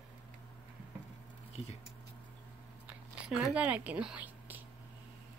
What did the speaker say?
いけ。砂だらけの池。